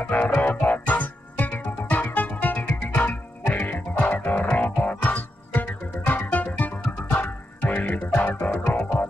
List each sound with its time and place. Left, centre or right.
0.0 s music: left
8.5 s music: left